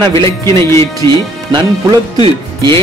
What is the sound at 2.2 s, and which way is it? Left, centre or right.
Speech, centre.